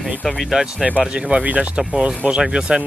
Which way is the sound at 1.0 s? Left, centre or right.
Centre.